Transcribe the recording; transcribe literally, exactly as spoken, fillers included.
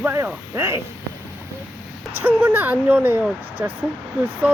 봐요. 에이! 창문을 안 여네요. 진짜 속 그 써.